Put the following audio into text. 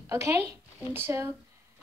Okay? And so.